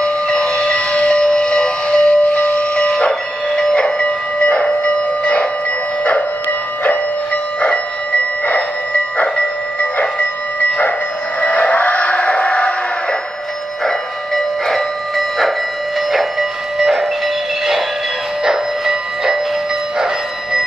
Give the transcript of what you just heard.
(no speech)